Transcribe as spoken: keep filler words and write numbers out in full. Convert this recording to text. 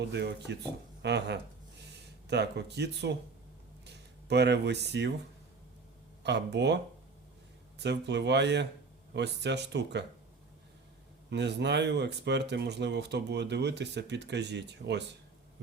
Води Окіцу. Ага. Так, Окіцу перевисів. Або це впливає ось ця штука. Не знаю, експерти, можливо, хто буде дивитися, підкажіть. Ось.